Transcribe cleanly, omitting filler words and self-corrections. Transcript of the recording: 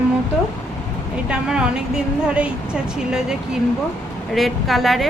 মতো। এটা আমার অনেক দিন ধরে ইচ্ছা ছিল যে কিনবো, রেড কালারের।